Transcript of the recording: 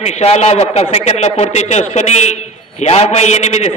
నిమిషాల 1 సెకండ్ల పూర్తి చేసుకుని 58.